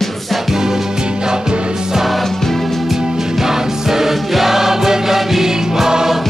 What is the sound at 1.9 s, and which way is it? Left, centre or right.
Music, centre.